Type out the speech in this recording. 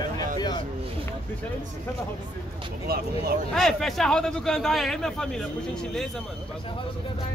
Vamos lá, vamos lá. É, fecha a roda do Gandaia aí, minha família, por gentileza, mano.